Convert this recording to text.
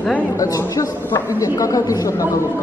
Да, его? А сейчас, нет, какая-то еще одна головка.